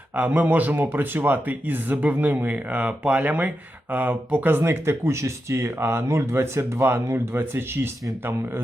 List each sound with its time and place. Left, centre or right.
0.2 s speech: right
4.6 s speech: right